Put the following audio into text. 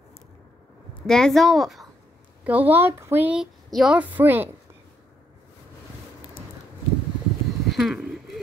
That's all of them. Go walk with your friend.